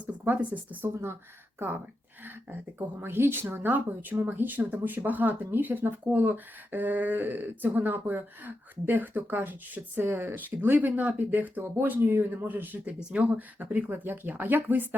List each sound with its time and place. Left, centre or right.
0.0 s speech: right
1.5 s speech: right
13.0 s speech: centre
13.3 s speech: right